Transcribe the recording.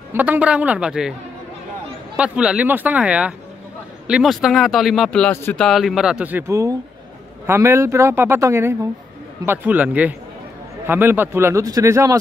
Meteng pirang wulan, Pak De? 4 bulan, 5,5 ya. 5,5 atau 15.500.000. Hamil piro papat tong ini mau? 4 bulan nggih. Hamil 4 bulan itu jenisnya.